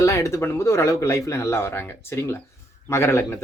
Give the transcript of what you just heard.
எடுத்து பண்ணும்போது ஓரளவுக்கு லைஃப்பில் நல்லா வராங்க. சரிங்களா? மகர லக்னத்தை.